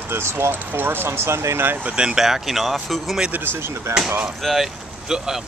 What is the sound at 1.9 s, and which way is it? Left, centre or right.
Speech, centre.